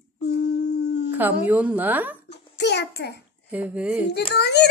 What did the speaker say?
Kamyonla. Tiyatro. Evet. Şimdi.